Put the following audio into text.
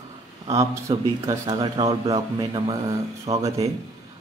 आप सभी का सागर ट्रैवल ब्लॉग में स्वागत है।